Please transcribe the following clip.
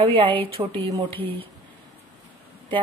हवी आहे, छोटी मोठी. त्या.